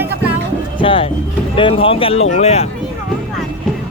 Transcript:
กับเรา ใช่ เดินพร้อมกันหลงเลยอ่ะ